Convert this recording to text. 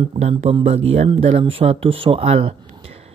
Dan pembagian dalam suatu soal.